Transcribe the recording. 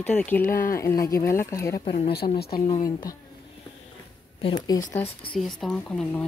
De aquí la llevé a la cajera, pero no, esa no está al 90. Pero estas sí estaban con el 90.